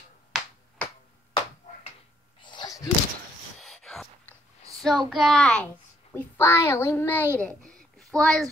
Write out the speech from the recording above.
So guys, we finally made it. Before this